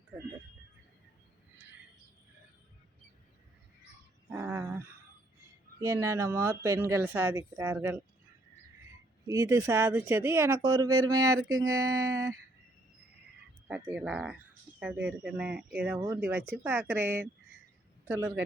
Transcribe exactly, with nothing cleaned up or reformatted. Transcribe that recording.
என்னென்னமோ பெண்கள் சாதிக்கிறார்கள். இது சாதித்தது எனக்கு ஒரு பெருமையாக இருக்குங்க. பார்த்தீங்களா எப்படி இருக்குன்னு? இதை ஊண்டி வச்சு பார்க்குறேன். துளிர்.